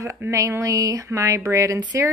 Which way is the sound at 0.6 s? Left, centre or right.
Right.